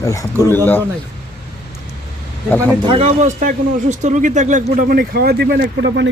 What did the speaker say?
আলহামদুলিল্লাহ। কোনো গন্ধ নাই। এই পানি থাকা অবস্থায় কোনো অসুস্থ রোগী থাকলে এক ফোঁটা পানি খাওয়া দিবেন, এক ফোঁটা পানি।